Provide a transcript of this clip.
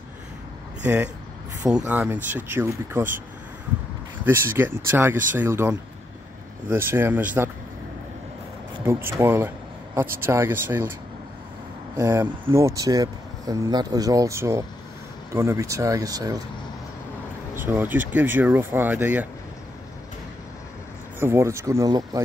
Full time in situ, because this is getting tiger sealed on, the same as that boot spoiler. That's tiger sealed, no tape, and that is also going to be tiger sealed. So it just gives you a rough idea of what it's going to look like.